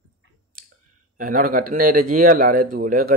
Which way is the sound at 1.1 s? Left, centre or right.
Right.